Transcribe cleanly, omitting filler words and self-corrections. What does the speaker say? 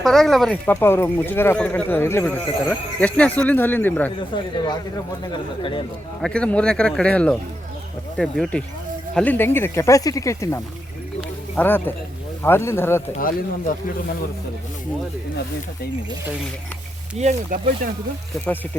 ಪರವಾಗಿಲ್ಲ ಬರ್ರಿ, ಪಾಪ ಅವರು ಮುಜುಗರ ಪಡ್ಕೊಂತಾರೆ, ಇರಲಿ ಬಿಡ್ರಿ ಸರ್. ಎಷ್ಟನೇ ಸೂಲಿಂದ ಹಲ್ಲಿಂದ ಇಮ್ರಾನ್? ಸರ್, ಇದು ಹಾಕಿದ್ರೆ ಮೂರನೇ ಕಡೆ ಸರ್, ಕಡೆಯಲ್ಲೂ. ಹಾಕಿದ್ರೆ ಮೂರನೇ ಕಡೆ ಕಡೆ ಹಲ್ಲು. ಮತ್ತೆ ಬ್ಯೂಟಿ. ಹಲ್ಲಿಂದ ಹೆಂಗಿದೆ ಕೆಪಾಸಿಟಿ ಕೇಳ್ತೀನಿ ನಾನು. ಅರ್ಹತೆ, ಹಾಲಿಂದ ಅರ್ಹತೆ. ಹಾಲಿಂದ ಒಂದು 10 ಲೀಟರ್ ಮೇಲೆ ಬರುತ್ತೆ ಸರ್ ಇದು. ಇನ್ನು 15 ನಿಮಿಷ ಟೈಮ್ ಇದೆ. ಟೈಮ್ ಇದೆ. ಈಗ ಗಬ್ಬ ಐತೆ ಇದು. ಕೆಪಾಸಿಟಿ.